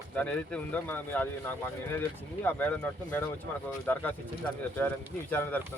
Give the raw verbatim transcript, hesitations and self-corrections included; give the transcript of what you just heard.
దాని ఏదైతే ఉందో మనం అది నాకు మాకు నేనే తెలిసింది. ఆ మేడం నడుస్తూ మేడం వచ్చి మనకు దరఖాస్తు ఇచ్చింది. దాని మీద ఎఫ్ఐఆర్ అనేది విచారణ జరుపుతుంది.